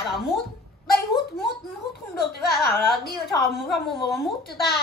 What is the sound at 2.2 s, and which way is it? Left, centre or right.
A woman's voice, left.